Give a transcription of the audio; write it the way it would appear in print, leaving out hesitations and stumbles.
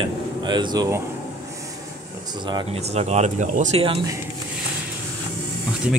Also sozusagen, jetzt ist er gerade wieder ausgegangen. Nachdem ich